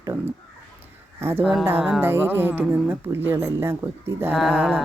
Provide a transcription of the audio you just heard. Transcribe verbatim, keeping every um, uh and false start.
അതുകൊണ്ട് അവൻ ധൈര്യമായിട്ട് നിന്ന് പുല്ലുകളെല്ലാം കൊത്തി ധാരാളം.